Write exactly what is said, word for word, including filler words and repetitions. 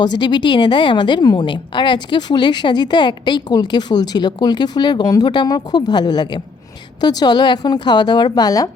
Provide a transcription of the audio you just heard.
Positivity এনে দেয় আমাদের মনে। আর আজকে ফুলের সাজিতে একটাই কলকে ফুল ছিল, কলকে ফুলের গন্ধটা আমার খুব ভালো লাগে। তো চলো এখন খাওয়া দাওয়ার পালা।